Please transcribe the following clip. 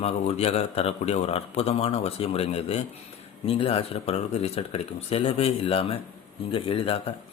உறுதியாக தரக்கூடிய ஒரு அற்புதமான வசிய முறைங்க இது. நீங்களே ஆச்சரியப்படுறதுக்கு ரிசல்ட் கிடைக்கும். செலவே இல்லாமல் நீங்கள் எளிதாக.